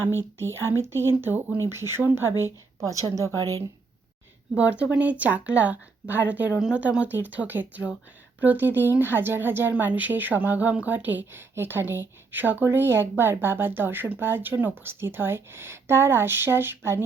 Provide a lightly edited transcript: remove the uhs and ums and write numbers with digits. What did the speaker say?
আমিত্তি কিন্তু উনি ভীষণভাবে পছন্দ করেন। বর্তমানে চাকলা ভারতের অন্যতম তীর্থক্ষেত্র। প্রতিদিন হাজার হাজার মানুষের সমাগম ঘটে এখানে। সকলেই একবার বাবার দর্শন পাওয়ার জন্য উপস্থিত হয়। তার আশ্বাস বাণী।